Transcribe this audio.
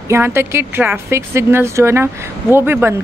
यहाँ तक कि ट्रैफिक सिग्नल्स जो है ना वो भी बंद।